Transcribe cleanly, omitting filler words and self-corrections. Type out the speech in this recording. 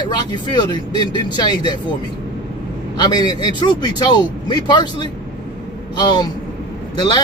Rocky Fielding didn't change that for me. I mean, and truth be told, me personally, the last